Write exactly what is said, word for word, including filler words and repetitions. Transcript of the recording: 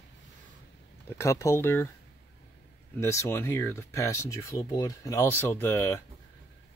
The cup holder, and this one here, the passenger floorboard, and also the